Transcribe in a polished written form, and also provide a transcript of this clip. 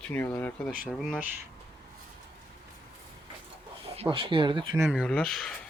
Tünüyorlar arkadaşlar. Bunlar başka yerde tünemiyorlar.